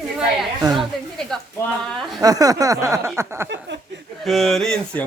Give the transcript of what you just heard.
รอบหนึ่งพี่เด็กก็มา คือได้ยินเสียง